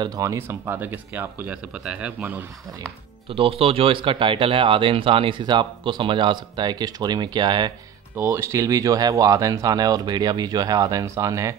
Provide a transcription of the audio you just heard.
धोनी। संपादक इसके आपको जैसे पता है मनोज गुप्ता जी। तो दोस्तों जो इसका टाइटल है आधे इंसान, इसी से आपको समझ आ सकता है कि स्टोरी में क्या है। तो स्टील भी जो है वो आधा इंसान है और भेड़िया भी जो है आधा इंसान है।